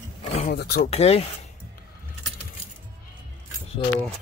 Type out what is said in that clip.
Oh, that's okay. So.